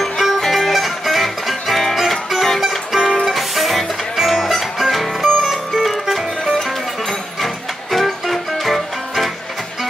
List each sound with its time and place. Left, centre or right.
0.0 s music: centre
2.7 s music: centre
6.0 s music: centre